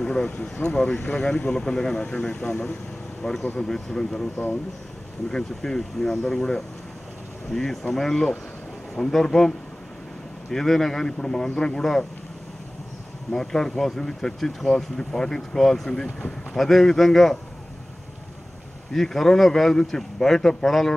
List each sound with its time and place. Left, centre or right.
0.0 s speech: centre
0.9 s speech: left
1.2 s speech: centre
2.0 s speech: left
5.3 s speech: centre
10.5 s speech: centre
13.3 s a man's voice: centre
18.9 s speech: centre